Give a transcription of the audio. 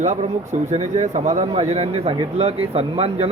जिल्हा प्रमुख शिवसेनेचे समाधान महाजन यांनी सांगितलं की सन्मानजनक.